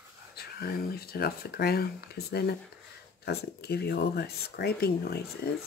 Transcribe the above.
Try and lift it off the ground because then it doesn't give you all those scraping noises.